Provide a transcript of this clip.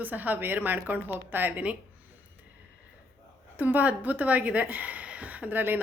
ಸಹ ವೇರ್ ಮಾಡ್ಕೊಂಡು ಹೋಗ್ತಾ ಇದ್ದೀನಿ. ತುಂಬ ಅದ್ಭುತವಾಗಿದೆ. ಅದರಲ್ಲಿ.